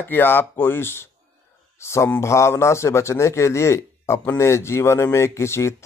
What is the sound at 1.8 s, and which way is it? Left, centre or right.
Speech, left.